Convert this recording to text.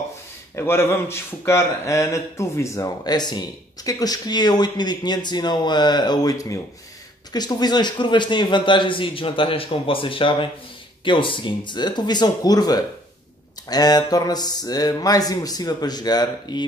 Agora vamos focar na televisão. É assim, porque é que eu escolhi a 8500 e não a 8000? Porque as televisões curvas têm vantagens e desvantagens, como vocês sabem, que é o seguinte: a televisão curva torna-se mais imersiva para jogar e